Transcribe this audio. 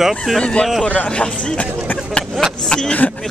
Qual corrà? Sì. Sì.